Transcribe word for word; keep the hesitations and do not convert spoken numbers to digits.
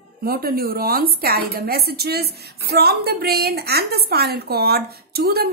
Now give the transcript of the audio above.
Motor neurons carry the messages from the brain and the spinal cord to the